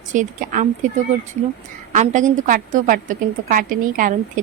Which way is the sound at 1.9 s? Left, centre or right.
Right.